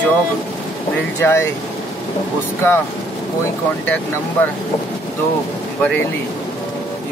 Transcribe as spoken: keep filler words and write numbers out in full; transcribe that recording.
Job मिल जाए, उसका कोई कांटेक्ट नंबर दो, बरेली।